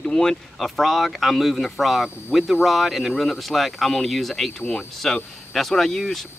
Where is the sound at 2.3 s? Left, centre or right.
Centre.